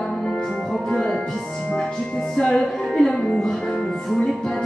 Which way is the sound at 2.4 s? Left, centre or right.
Centre.